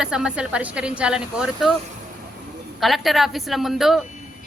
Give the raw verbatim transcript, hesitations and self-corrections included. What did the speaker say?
సమస్యలు పరిష్కరించాలని కోరుతూ కలెక్టర్ ఆఫీసుల ముందు.